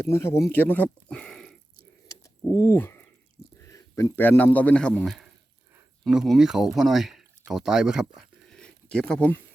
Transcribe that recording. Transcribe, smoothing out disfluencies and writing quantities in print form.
นะครับผมเก็บนะครับ อู้ เป็นแปลนนำต่อไปนะครับผม ดูผมมีเขาพ่อหน่อยเขาตายไปครับ เก็บครับผม